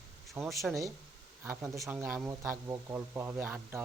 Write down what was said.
সমস্যা নেই, আপনাদের সঙ্গে আমিও থাকবো, গল্প হবে, আড্ডা।